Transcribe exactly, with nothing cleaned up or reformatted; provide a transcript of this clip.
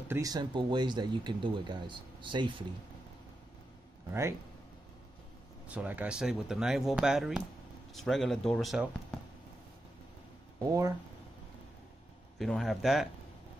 Three simple ways that you can do it, guys, safely. All right. So like I said, with the nine volt battery, just regular Duracell. Or if you don't have that,